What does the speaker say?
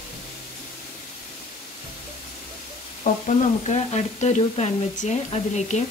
ഒപ്പം നമുക്ക് അടുത്തൊരു പാൻ വെച്ച് അതിലേക്ക്